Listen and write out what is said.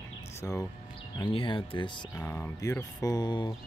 So you have this beautiful